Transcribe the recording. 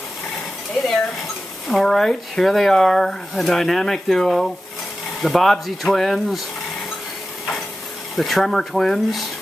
Hey there. All right, here they are, the dynamic duo, the Bobbsey twins, the Tremor twins.